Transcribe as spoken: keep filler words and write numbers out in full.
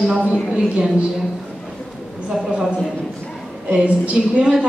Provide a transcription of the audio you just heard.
Marcinowi Ligiendzie za prowadzenie. Dziękujemy.